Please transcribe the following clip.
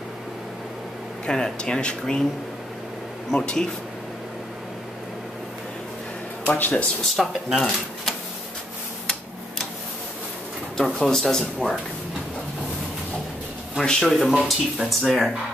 Kind of tannish green motif. Watch this. We'll stop at 9. Door closed doesn't work. I'm going to show you the motif that's there.